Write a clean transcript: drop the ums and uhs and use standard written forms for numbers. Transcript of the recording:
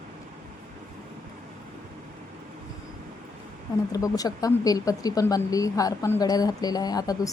त्यानंतर बघू शकता बेलपत्री पण बनली, हार पण गळ्यात घातलेला आहे. आता दुसरा.